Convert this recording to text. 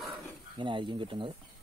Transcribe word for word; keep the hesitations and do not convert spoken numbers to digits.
ഇങ്ങനെ ആയിരിക്കും കിട്ടുന്നത്.